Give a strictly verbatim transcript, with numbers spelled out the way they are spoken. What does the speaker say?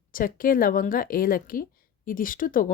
ಚಕ್ಕೆ, ಲವಂಗ, ಏಲಕ್ಕಿ ಇದಿಷ್ಟು ತೊಗೊಂಡು.